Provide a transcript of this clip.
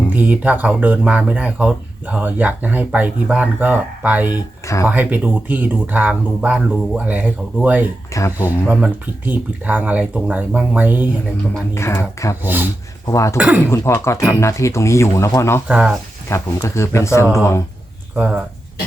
ทีถ้าเขาเดินมาไม่ได้เขาอยากจะให้ไปที่บ้านก็ไป ครับ เขาให้ไปดูที่ดูทางดูบ้านดูอะไรให้เขาด้วย ครับผม ว่ามันผิดที่ผิดทางอะไรตรงไหนบ้างไหมอะไรประมาณนี้ ครับ นะครับ ครับผม เพราะว่าทุกวันนี้คุณพ่อก็ทำหน้าที่ตรงนี้อยู่เนาะพ่อเนาะ ครับ ครับผมก็คือเป็นเสริมดวง ก็